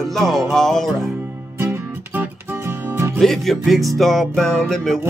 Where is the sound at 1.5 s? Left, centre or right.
Right.